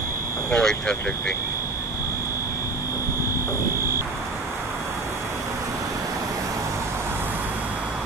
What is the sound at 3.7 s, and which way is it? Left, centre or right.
Vehicle, right.